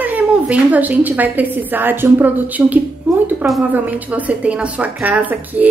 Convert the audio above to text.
Removendo, a gente vai precisar de um produtinho que muito provavelmente você tem na sua casa, que